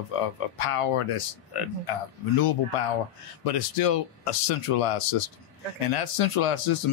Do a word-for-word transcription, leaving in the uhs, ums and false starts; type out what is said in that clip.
of, of power that's uh, uh, renewable power, but it's still a centralized system. Okay. And that centralized system